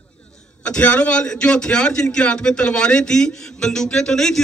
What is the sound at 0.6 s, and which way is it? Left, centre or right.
A man's voice, left.